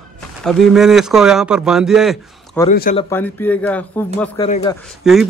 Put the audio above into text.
अभी मैंने इसको यहाँ पर बांध दिया है और इंशाल्लाह पानी पिएगा, खूब मस्त करेगा। यही।